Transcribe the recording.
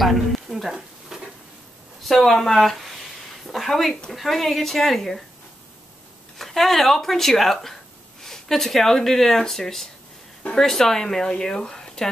Fine. I'm done. So, how are we gonna get you out of here? And I'll print you out. That's okay, I'll do it downstairs. First, I'll email you.